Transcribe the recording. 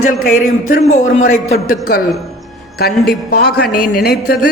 மஞ்சள் கயிறையும் திரும்ப ஒரு முறை தொட்டுக்கொள். கண்டிப்பாக நீ நினைத்தது.